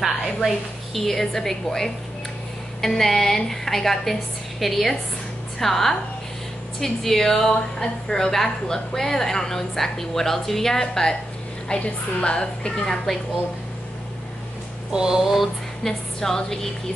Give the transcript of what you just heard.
Like, he is a big boy. And then I got this hideous top to do a throwback look with. I don't know exactly what I'll do yet, but I just love picking up like old, old nostalgia-y.